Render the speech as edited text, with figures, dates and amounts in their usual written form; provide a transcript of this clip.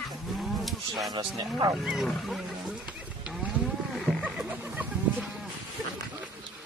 Saan ras ni.